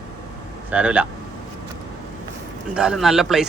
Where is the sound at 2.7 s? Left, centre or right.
Centre.